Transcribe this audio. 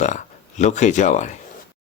သာလုပ်ခဲ့ကြပါတယ်။